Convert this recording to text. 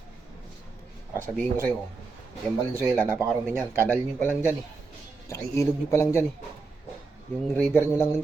Sabihin ko sa'yo, yung Valenzuela, napakarumi niyan. Kanal nyo pa lang dyan eh. Tsaka ilog nyo pa lang dyan eh. Yung river nyo lang.